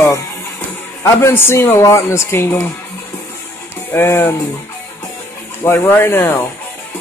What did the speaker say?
I've been seeing a lot in this kingdom, and like right now,